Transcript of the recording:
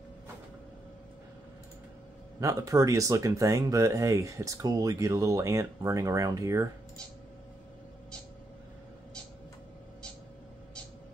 Not the prettiest looking thing, but hey, it's cool you get a little ant running around here.